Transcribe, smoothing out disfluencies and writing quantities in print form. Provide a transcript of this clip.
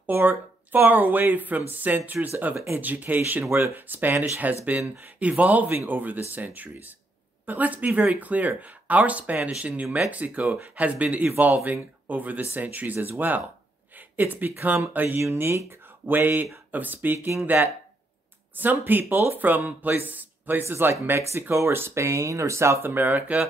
or far away from centers of education where Spanish has been evolving over the centuries. But let's be very clear, our Spanish in New Mexico has been evolving over the centuries as well. It's become a unique way of speaking that some people from places like Mexico or Spain or South America